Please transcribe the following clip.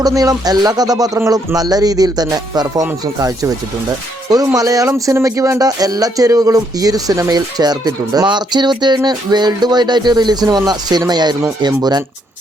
ഉടനീളം എല്ലാ കഥാപാത്രങ്ങളും നല്ല രീതിയിൽ തന്നെ പെർഫോമൻസും കാഴ്ചവെച്ചിട്ടുണ്ട്. ഒരു മലയാളം സിനിമയ്ക്ക് വേണ്ട എല്ലാ ചേരുവകളും ഈ ഒരു സിനിമയിൽ ചേർത്തിട്ടുണ്ട്. മാർച്ച് 27-ന് വേൾഡ് വൈഡായിട്ട് റിലീസിന് വന്ന സിനിമയായിരുന്നു എമ്പുരാൻ.